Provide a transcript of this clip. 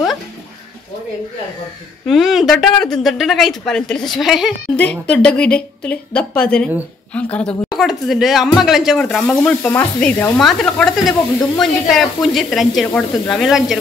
ದೊಡ್ಡ ಕೊಡ್ತೀನಿ, ದೊಡ್ಡನ ಕೈತು ಪರಂತಲೆ ಸಚಿವ ದೊಡ್ಡ ಗಿಡೆ ತುಲೆ ದಪ್ಪ ಅದೇನೆ ಹಂಗೆ ಕೊಡ್ತದಂಡು ಅಮ್ಮಗಳ ಅಂಚೆ ಕೊಡ್ತಾರೆ. ಅಮ್ಮಗ ಮುಲ್ಪ ಮಾಸದ ಇದ್ರೆ ಅವು ಮಾತ್ರ ಕೊಡ್ತದೆ. ಪಾಪ ದುಮ್ಮೊಂಜಿ ಪುಂಜಿ ಇತ್ತು ಅಂಚೆ ಕೊಡ್ತದ್ರು ಅವೆಲ್ಲ ಅಂಚೆ.